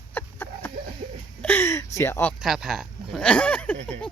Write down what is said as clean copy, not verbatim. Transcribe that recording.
เสี่ยออกท่าผา